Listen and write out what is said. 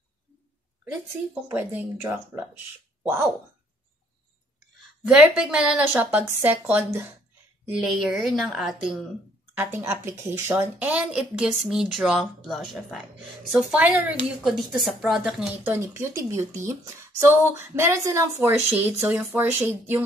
Let's see kung pwedeng drunk blush. Wow! Very pigmented na siya pag second layer ng ating application, and it gives me drunk blush effect. So, final review ko dito sa product na ito ni Beauty Beauty. So, meron silang 4 shades. So, yung 4 shade, yung